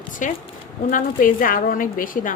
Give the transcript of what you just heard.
হচ্ছে। অন্যান্য পেজে আরও অনেক বেশি দাম।